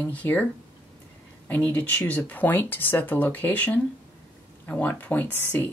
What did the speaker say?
Here, I need to choose a point to set the location. I want point C.